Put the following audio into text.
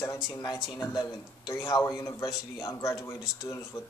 17, 19, 11. Three Howard University ungraduated students with